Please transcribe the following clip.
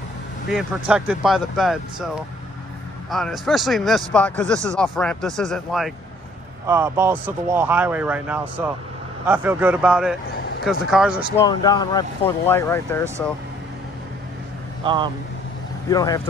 being protected by the bed. So, especially in this spot, because this is off ramp. This isn't like balls to the wall highway right now. So I feel good about it because the cars are slowing down right before the light right there. So you don't have to.